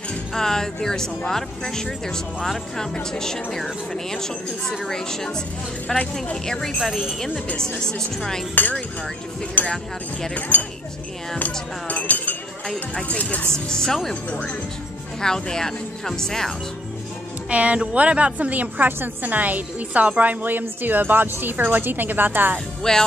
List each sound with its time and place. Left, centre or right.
0.3 s speech: centre
8.6 s speech: left
11.3 s speech: left
13.7 s speech: centre
15.2 s speech: centre
17.5 s a woman's voice: right
22.8 s speech: centre